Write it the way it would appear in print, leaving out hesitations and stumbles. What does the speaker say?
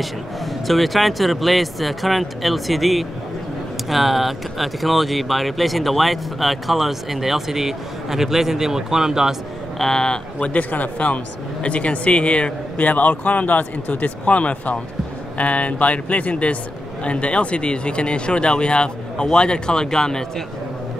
So we're trying to replace the current LCD technology by replacing the white colors in the LCD and replacing them with quantum dots with this kind of films. As you can see here, we have our quantum dots into this polymer film, and by replacing this in the LCDs, we can ensure that we have a wider color gamut.